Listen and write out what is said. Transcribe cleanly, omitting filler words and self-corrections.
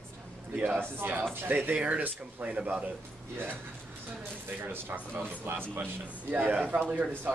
Yeah. The classes talk. They heard us complain about it. Yeah. They heard us talk about the last question. Yeah, they probably heard us talk.